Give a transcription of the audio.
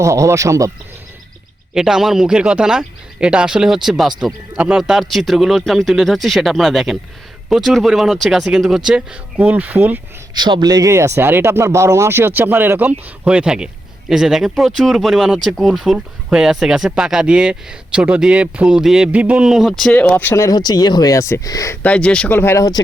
হওয়া সম্ভব। এটা আমার মুখের কথা না, এটা আসলে হচ্ছে বাস্তব। আপনার তার চিত্রগুলো আমি তুলে ধরছি, সেটা আপনারা দেখেন। প্রচুর পরিমাণ হচ্ছে গাছে কিন্তু হচ্ছে কুল ফুল সব লেগেই আছে। আর এটা আপনার 12 মাসই হচ্ছে আপনার এরকম হয়ে থাকে। এই যে দেখেন প্রচুর পরিমাণ হচ্ছে কুল ফুল হয়ে আছে গাছে, পাকা দিয়ে, ছোট দিয়ে, ফুল দিয়ে, বিভিন্ন হচ্ছে অপশানের হচ্ছে ইয়ে হয়ে আছে। তাই যে সকল ভাইরা হচ্ছে।